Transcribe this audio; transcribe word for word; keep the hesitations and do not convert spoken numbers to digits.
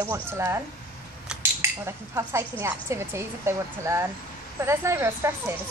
They want to learn, or they can partake in the activities if they want to learn. But there's no real stress here.